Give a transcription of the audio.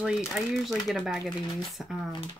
I usually get a bag of these.